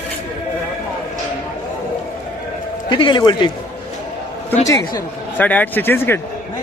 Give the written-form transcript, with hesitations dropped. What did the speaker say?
किती गेली गोल्टी तुमची? 850. चिंचखेड.